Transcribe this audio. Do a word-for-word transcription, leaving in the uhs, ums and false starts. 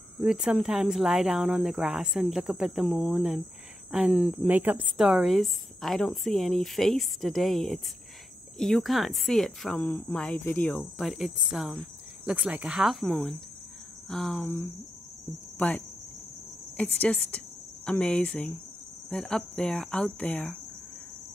We would sometimes lie down on the grass and look up at the moon and, and make up stories. I don't see any face today. It's you can't see it from my video, but it's um, looks like a half moon. Um, but it's just amazing that up there, out there,